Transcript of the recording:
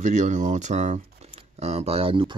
Video in a long time, but I got a new